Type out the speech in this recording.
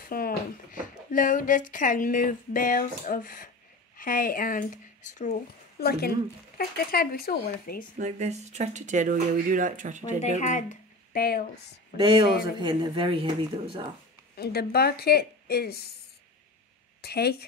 Farm. Loaders can move bales of hay and straw. Like in Tractor Ted, we saw one of these. Like this Tractor Ted. Oh yeah, we do like Tractor Ted, When they don't we? had bales. Bales of hay, and they're very heavy, those are. The bucket is taken.